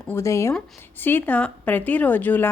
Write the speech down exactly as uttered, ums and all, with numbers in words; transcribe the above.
ఉదయం సీత ప్రతిరోజులా.